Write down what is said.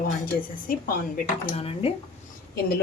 On చేసేసి pan పెట్టుకున్నానండి. ఇందులో.